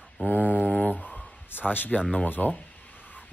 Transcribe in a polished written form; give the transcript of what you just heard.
40이 안 넘어서.